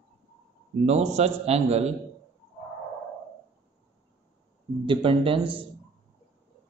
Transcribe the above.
No such angle dependence.